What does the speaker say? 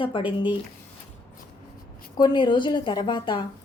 పడింది. కొన్ని రోజుల తర్వాత.